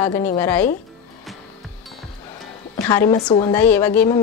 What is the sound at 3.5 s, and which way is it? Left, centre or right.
Speech, centre.